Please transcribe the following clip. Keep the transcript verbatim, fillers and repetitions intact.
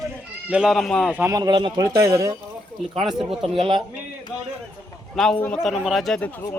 ಇಲ್ಲೆಲ್ಲ ನಮ್ಮ ಸಾಮಾನುಗಳನ್ನು ತೊಳಿತಾ ಇದ್ದಾರೆ. ಇಲ್ಲಿ ಕಾಣಿಸ್ತಿರ್ಬೋದು ತಮಗೆಲ್ಲ. ನಾವು ಮತ್ತು ನಮ್ಮ ರಾಜ್ಯಾಧ್ಯಕ್ಷರು.